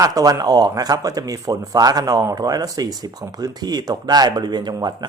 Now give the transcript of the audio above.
าคตะวันออกนะครับก็จะมีฝนฟ้าคะนอง40%ของพื้นที่ตกได้บริเวณจังหวัดน